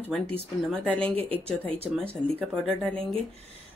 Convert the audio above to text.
1 teaspoon नमक डालेंगे, 1/4 चम्मच हल्दी का पाउडर डालेंगे।